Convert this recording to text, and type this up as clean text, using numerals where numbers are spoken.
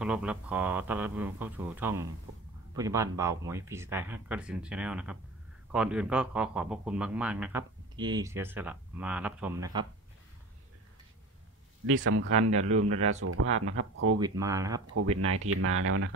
เคารพและขอต้อนรับผู้ชมเข้าสู่ช่อง ผู้ใหญ่บ้านบ่าวหวยฟรีสไตล์ฮักกาฬสินธุ์ Channel นะครับ ก่อนอื่นก็ขอขอบพระคุณมากๆนะครับ ที่เสียสละมารับชมนะครับ ที่สำคัญอย่าลืมดูแลสุขภาพนะครับโควิดมาแล้วครับโควิด -19 มาแล้วนะครับ